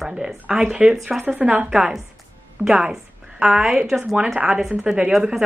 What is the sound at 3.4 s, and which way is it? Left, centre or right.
Speech, centre.